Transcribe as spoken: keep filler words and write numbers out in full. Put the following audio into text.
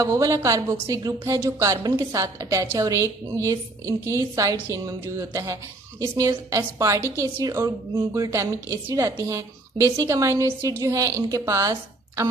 वो वाला carboxy group है जो कार्बन के साथ अटैच है और एक ये इनकी साइड चेन में मौजूद होता है। इसमें एस्पार्टिक एसिड और ग्लूटामिक एसिड आते हैं। Basic amino acid जो है इनके पास।